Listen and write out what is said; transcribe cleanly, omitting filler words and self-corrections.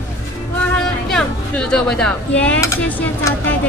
哇，它的酱就是这个味道。耶，谢谢招待的。